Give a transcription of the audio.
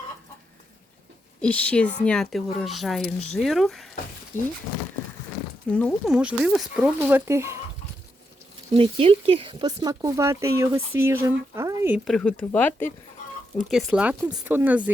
І ще зняти урожай інжиру і, ну, можливо, спробувати не тільки посмакувати його свіжим, а й приготувати якесь лакомство на зиму.